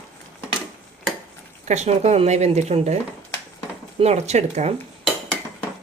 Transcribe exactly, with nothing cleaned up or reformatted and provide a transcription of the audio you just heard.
കഷ്ണമൊക്കെ നന്നായി വെന്തിട്ടുണ്ട്. ഒന്ന് ഉടച്ചെടുക്കാം.